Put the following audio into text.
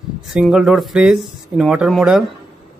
Single door fridge, inverter model.